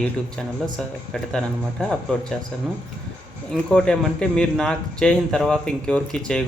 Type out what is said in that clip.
YouTube ఛానల్లో పెడతానమాట, upload చేస్తాను. ఇంకోటి ఏమంటే మీరు నాకు చేసిన తర్వాత ఇంకెవరికి.